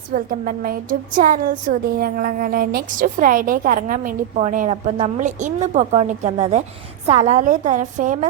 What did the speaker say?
Welcome back my YouTube channel. So ഞങ്ങളങ്ങനെ next Friday കറങ്ങാൻ വേണ്ടി പോണേണ്. അപ്പോൾ നമ്മൾ ഇന്ന് പോയിക്കൊണ്ടിരിക്കുന്നത് സലാലെ തന്നെ ഫേമസ്.